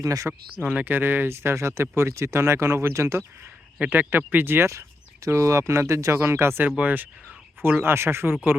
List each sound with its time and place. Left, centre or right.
0.0 s speech: right
0.6 s speech: centre; by 3.2 s right
3.8 s speech: right
6.7 s speech: centre